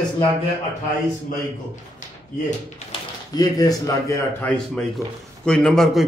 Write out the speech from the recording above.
Case लग गया 28 मई को, ये केस लग गया 28 मई को। कोई नंबर कोई।